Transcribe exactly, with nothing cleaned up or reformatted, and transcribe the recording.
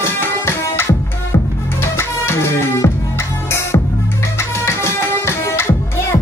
Hey.